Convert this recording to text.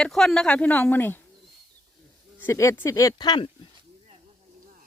คนนะคะพี่น้องมื้อนี้11 11ท่าน